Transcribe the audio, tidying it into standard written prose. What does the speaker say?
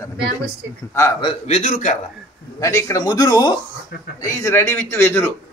వెదురు కర్ర అంటే ఇక్కడ ముదురు is ready with వెదురు.